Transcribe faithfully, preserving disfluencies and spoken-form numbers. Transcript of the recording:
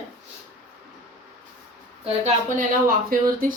कारण का आपण याला वाफेवरती.